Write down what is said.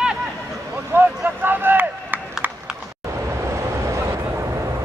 Chodź, wracamy!